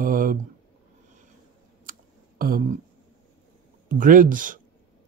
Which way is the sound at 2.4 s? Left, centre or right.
Right.